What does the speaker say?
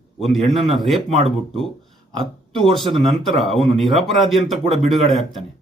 ಒಂದು ಹೆಣ್ಣನ್ನು ರೇಪ್ ಮಾಡಿಬಿಟ್ಟು 10 ವರ್ಷದ ನಂತರ ಅವನು ನಿರಪರಾಧಿ ಅಂತ ಕೂಡ ಬಿಡುಗಡೆ ಆಗ್ತಾನೆ.